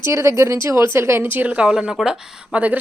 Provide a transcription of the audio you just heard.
చీర దగ్గర నుంచి హోల్సేల్గా ఎన్ని చీరలు కావాలన్నా కూడా మా దగ్గర.